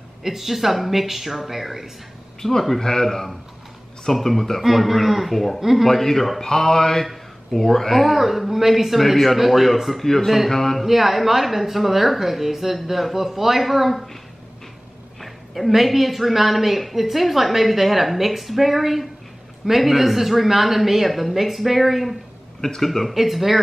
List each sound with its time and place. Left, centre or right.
0.2 s a woman's voice: centre
2.8 s a woman's voice: centre
5.9 s a woman's voice: centre
6.4 s a woman's voice: centre
9.9 s speech: centre
10.8 s a woman's voice: centre
15.1 s a woman's voice: centre
23.1 s a woman's voice: centre